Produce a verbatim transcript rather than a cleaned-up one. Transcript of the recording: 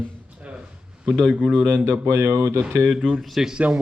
Evet. Bu da Gülören'de bayağı da T dört seksen.